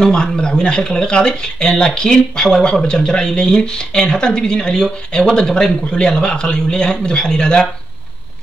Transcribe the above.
Maahan madaxweynaha xilka laga qaaday, laakiin waxa waaye wax walba jaranjaro ayay leeyihiin. Haddaan dib idin celiyo, waddanka Maraykanka wuxuu leeyahay laba aqal ayuu leeyahay. Mid waxaa la yihahdaa.